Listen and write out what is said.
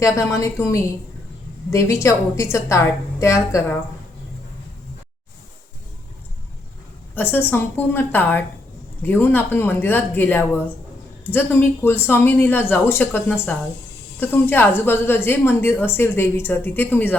त्याप्रमाणे तुम्ही देवीच्या ओटीचं ताट तयार करा. असं संपूर्ण ताट घेऊन आपण मंदिरात गेल्यावर जर तुम्ही कुलस्वामिनीला जाऊ शकत नसाल तर तुमच्या आजूबाजूला जे मंदिर असेल देवीचं तिथे तुम्ही जा.